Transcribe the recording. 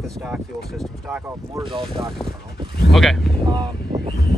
The stock fuel system, stock all motor's all stock internal. Okay.